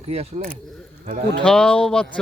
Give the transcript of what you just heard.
কি আসলে? কোথাও বাচ্চা।